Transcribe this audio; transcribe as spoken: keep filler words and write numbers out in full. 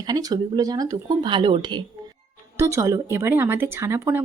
এখানে ছবিগুলো জানো তো খুব ভালো ওঠে। তো চলো এবারে আমাদের ছানাপোনা।